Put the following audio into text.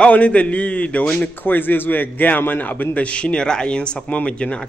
Ba wani dalili da wani kawai zai zo ya gaya mana abin da shine ra'ayinsa kuma mu gina.